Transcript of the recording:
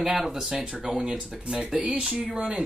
Out of the sensor going into the connector. The issue you run into.